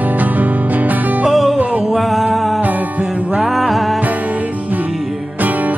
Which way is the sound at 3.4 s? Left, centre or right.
Centre.